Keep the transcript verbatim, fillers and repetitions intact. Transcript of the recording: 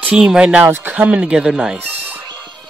Team right now is coming together nice.